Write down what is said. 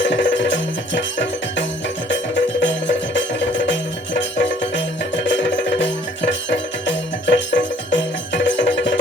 (no speech)